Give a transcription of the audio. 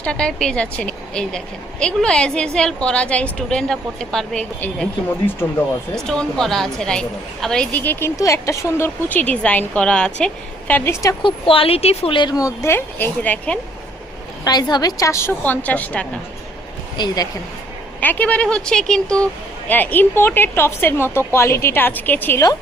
টাকায় পেয়ে যাচ্ছেন। এই দেখেন, এগুলো অ্যাজ ইউজুয়াল পরা যায়, স্টুডেন্টরা পড়তে পারবে। এই দেখেন, বুকের মধ্যে স্টোন দেওয়া আছে। স্টোন করা আছে, রাইট। আবার এইদিকে কিন্তু একটা সুন্দর কুচি ডিজাইন করা আছে। ফ্যাব্রিক্সটা খুব কোয়ালিটি ফুলের মধ্যে। এই যে দেখেন, প্রাইস হবে 450 টাকা। এই যে দেখেন, একেবারে হচ্ছে কিন্তু ইম্পোর্টেড টপসের মতো কোয়ালিটিটা আজকে ছিল।